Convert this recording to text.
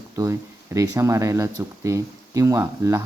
चुकतोय, रेषा मारायला चुकते किंवा लहान.